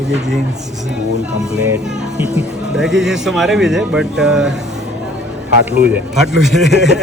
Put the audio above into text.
Jeans. Full complete. Baggy jeans તો મારે બી છે, બટ ફાટલું છે. ફાટલું છે.